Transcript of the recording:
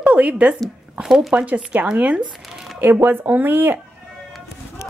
I believe this whole bunch of scallions, it was only